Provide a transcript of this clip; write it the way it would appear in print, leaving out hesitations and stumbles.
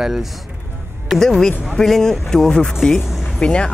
ഇത് വിറ്റ്പിലിൻ 250, പിന്നെ.